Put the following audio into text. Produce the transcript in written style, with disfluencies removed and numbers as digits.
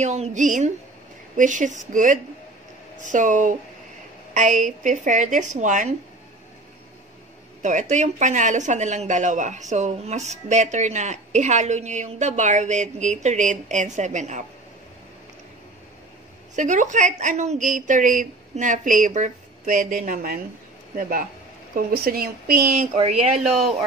Yung gin, which is good. So, I prefer this one. Ito yung panalo sa nilang dalawa. So, mas better na ihalo nyo yung The Bar with Gatorade and 7-Up. Siguro kahit anong Gatorade na flavor, pwede naman. Diba? Kung gusto niyo yung pink or yellow.